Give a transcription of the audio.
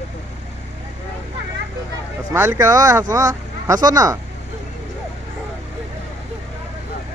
Smile करो, हंसो हंसो ना।